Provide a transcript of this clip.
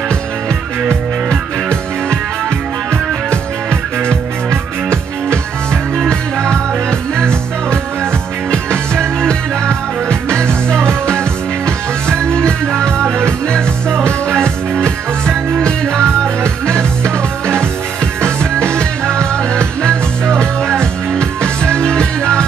Sending out an SOS. Sending out an SOS. I'm sending out an SOS. I'm sending out an SOS. I'm sending out an SOS. Sending out.